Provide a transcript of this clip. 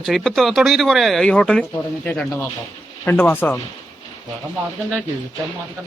ഇപ്പൊ തുടങ്ങിയിട്ട് കുറേ ആയോ ഈ ഹോട്ടൽ? തുടങ്ങിയിട്ട് 2 മാസം. 2 മാസമാകുന്നു. വേറെ മാർഗമില്ല, ജീവിക്കാൻ മാർഗം.